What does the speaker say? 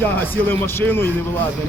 Сіли в машину і не вилазимо.